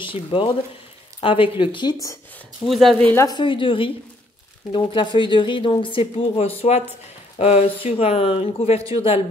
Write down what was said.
chipboard avec le kit. Vous avez la feuille de riz. Donc la feuille de riz, donc c'est pour soit sur une couverture d'album.